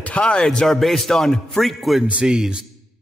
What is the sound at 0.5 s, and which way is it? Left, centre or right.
A man's voice, centre.